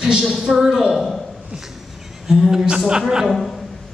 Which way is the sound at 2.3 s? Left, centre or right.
Centre.